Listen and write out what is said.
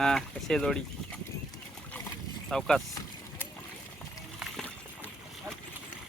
हा, कशी आहे जोडी? सावकाश.